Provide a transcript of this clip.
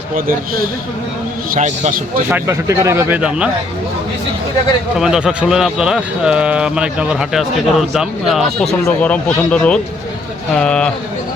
পদের 60-62। 60-62 করে এইভাবে দাম না? সময় দর্শক শুনলেন আপনারা, মানিকনগর হাটে আজকে গরুর দাম। প্রচণ্ড গরম, প্রচণ্ড রোদ।